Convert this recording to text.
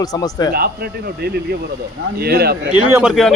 ಸಂಸ್ಥೆ. ಆಪರೇಟಿಂಗ್ ನಾವು ಡೈಲಿ ಇಲ್ಲಿಗೆ ಬರೋದು. ಇಲ್ಲಿಗೆ ಬರ್ತೀರಾ?